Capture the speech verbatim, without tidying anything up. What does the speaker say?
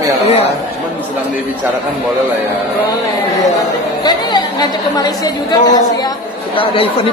Ya, Iya. Cuman sedang dibicarakan boleh lah ya. Boleh. Kayaknya ngajak ke Malaysia juga Oh, ke Asia. Kita ada event.